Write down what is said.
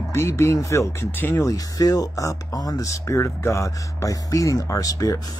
Be being filled. Continually fill up on the Spirit of God by feeding our spirit.